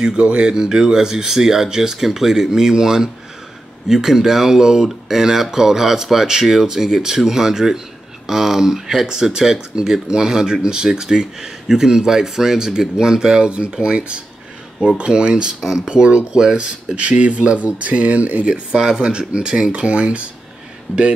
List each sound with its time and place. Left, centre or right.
0.0 s speech: right
15.6 s speech: centre
15.9 s speech: right